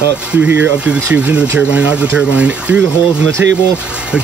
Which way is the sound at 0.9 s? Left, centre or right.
Right.